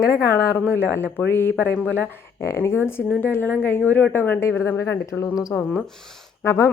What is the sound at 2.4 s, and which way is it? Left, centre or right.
Speech, left.